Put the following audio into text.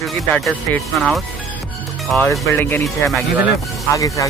क्योंकि that is statesman house और इस बिल्डिंग के नीचे है मैगी वाला। आगे से।